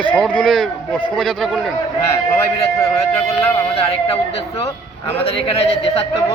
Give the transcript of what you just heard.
শহর জুড়ে শোভাযাত্রা করলেন। হ্যাঁ, সবাই মিলে শোভাযাত্রা করলাম। আমাদের আরেকটা উদ্দেশ্য, আমাদের এখানে যে দেশাত্মবোধ।